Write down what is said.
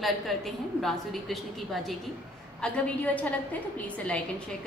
Learn करते हैं बांसुरी कृष्ण की बाजेगी। अगर वीडियो अच्छा लगता है तो please like and share.